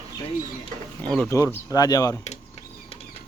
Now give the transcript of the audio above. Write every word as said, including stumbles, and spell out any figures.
ઓલો ઢોર રાજા વાળું.